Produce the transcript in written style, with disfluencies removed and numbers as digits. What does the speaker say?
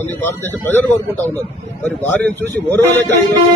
ఉంది, భారతదేశ ప్రజలు కోరుకుంటా ఉన్నారు. మరి వారిని చూసి ఓర్వలేక ఈరోజు.